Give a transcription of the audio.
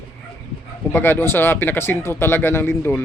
Kumbaga doon sa pinakasentro talaga ng lindol.